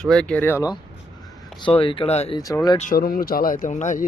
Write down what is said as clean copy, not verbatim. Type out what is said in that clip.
షువైక్ ఏరియాలో. సో ఇక్కడ ఈ చెవ్రొలెట్ షోరూమ్లు చాలా అయితే ఉన్నాయి.